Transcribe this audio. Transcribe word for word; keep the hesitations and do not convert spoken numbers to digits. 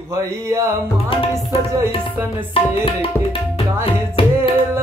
भैया मानिस जैसन शेर के काहे जेल।